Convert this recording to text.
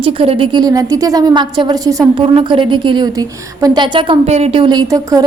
खरेदी केली ना, तिथेच आम्ही मागच्या वर्षी संपूर्ण खरेदी केली होती, पण त्याच्या कम्पॅरेटिव्हली इथं खरं.